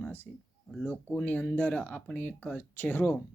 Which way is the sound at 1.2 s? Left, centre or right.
Centre.